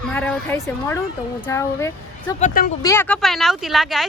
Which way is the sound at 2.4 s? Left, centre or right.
Left.